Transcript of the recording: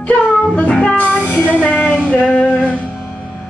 Don't look back in anger.